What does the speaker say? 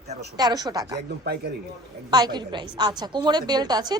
1300 টাকা। একদম পাইকারি রেট, পাইকারি প্রাইস। আচ্ছা, কোমরে বেল্ট আছে।